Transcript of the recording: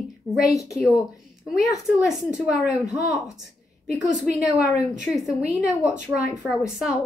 Reiki, and we have to listen to our own heart because we know our own truth and we know what's right for ourselves.